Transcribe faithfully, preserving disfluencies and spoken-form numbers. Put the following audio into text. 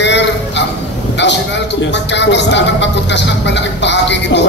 Ang national, kung Yes. Kung saan. magkano ang dapat mapunta sa malaking bahagi nito.